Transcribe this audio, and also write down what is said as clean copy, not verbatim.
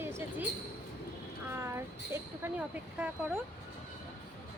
এসেছি, আর একটুখানি অপেক্ষা করো।